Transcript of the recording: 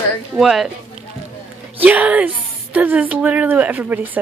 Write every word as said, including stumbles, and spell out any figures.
What? Yes! That is literally what everybody said.